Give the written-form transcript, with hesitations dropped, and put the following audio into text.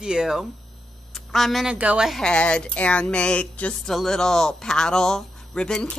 You, I'm going to go ahead and make just a little paddle ribbon.